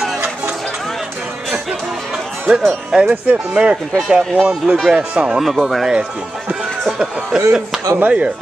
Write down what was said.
Hey, let's see if the mayor can pick out one bluegrass song. I'm going to go over and ask him. The mayor.